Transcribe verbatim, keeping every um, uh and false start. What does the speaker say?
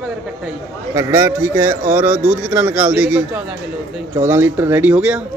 कटड़ा, ठीक है। और दूध कितना निकाल देगी? चौदह किलो। चौदह लीटर रेडी हो गया।